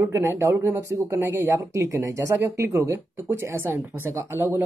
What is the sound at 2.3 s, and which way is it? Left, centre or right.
Speech, right.